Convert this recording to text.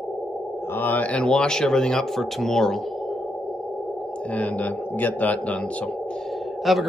And wash everything up for tomorrow and get that done. So have a great